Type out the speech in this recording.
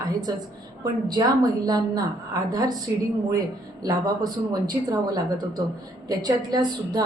आहेचच, पण ज्या महिलांना आधार सीडिंगमुळे लाभापासून वंचित राहावं लागत होतं त्याच्यातल्या सुद्धा.